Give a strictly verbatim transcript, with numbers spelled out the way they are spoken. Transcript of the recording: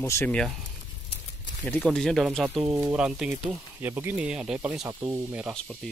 Musim ya. Jadi kondisinya dalam satu ranting itu ya begini, ada paling satu merah seperti.